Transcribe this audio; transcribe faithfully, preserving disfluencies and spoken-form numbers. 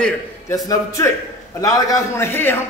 Here, that's another trick. A lot of guys want to headhunt.